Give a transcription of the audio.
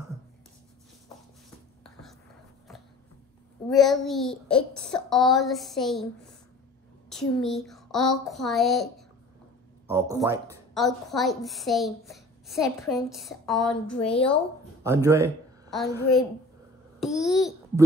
Really, it's all the same to me. All quiet. All quite. All quite the same, said Prince Andreo. Andre. Andre B.